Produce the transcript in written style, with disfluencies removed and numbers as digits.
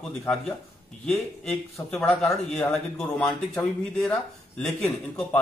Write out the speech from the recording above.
दिखा दिया। ये एक सबसे बड़ा कारण। ये हालांकि इनको रोमांटिक छवि भी दे रहा, लेकिन इनको।